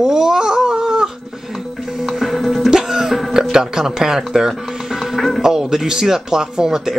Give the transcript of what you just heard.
Got kind of panicked there. Oh, did you see that platform at the